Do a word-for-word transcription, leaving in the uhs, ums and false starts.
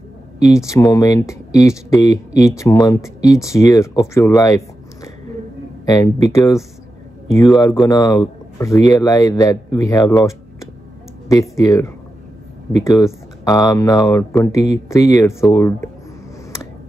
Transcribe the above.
Each moment, each day, each month, each year of your life. And because you are gonna realize that we have lost this year, because I'm now twenty-three years old.